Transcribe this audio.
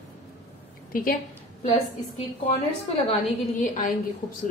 ठीक है। प्लस इसके कॉर्नर्स पे लगाने के लिए आएंगे खूबसूरत।